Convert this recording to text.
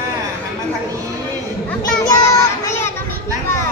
หันมาทางนี้ นั่งก่